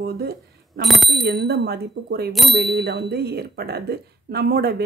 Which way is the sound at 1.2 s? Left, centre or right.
Right.